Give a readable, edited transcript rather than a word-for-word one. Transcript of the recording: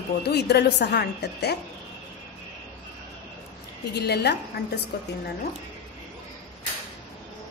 ಇದರಲ್ಲೂ ಸಹ ಅಂಟುತ್ತೆ. ಈಗ ಇಲ್ಲೆಲ್ಲ ಅಂಟಿಸ್ಕೋತೀನಿ ನಾನು.